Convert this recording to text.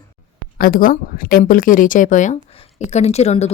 అదిగో టెంపుల్కి రీచ్ అయిపోయాం. ఇక్కడ నుంచి రెండు.